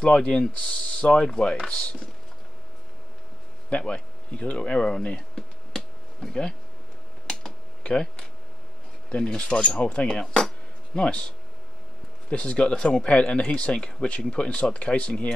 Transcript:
Slide in sideways. That way. You got a little arrow on there. There we go. Okay. Then you can slide the whole thing out. Nice. This has got the thermal pad and the heatsink, which you can put inside the casing here.